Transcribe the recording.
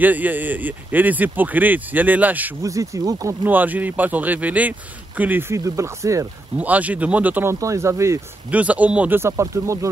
Il y a les hypocrites, il y a les lâches. Vous étiez où quand nous, Algérie Part, ont révélé que les filles de Belkecir, âgées de moins de 30 ans, ils avaient au moins deux appartements?